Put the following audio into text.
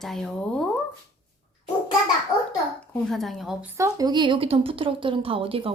맞아요. 공사장 없어. 공사장이 없어? 여기 덤프트럭들은 다 어디 간